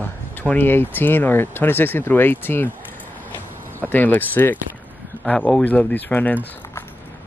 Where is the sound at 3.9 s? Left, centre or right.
Left.